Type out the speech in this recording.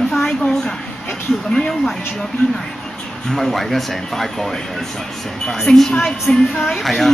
塊過㗎，一條咁樣樣圍住個邊啊！唔係圍嘅，成塊過嚟嘅，其實成塊。成塊成塊一係啊。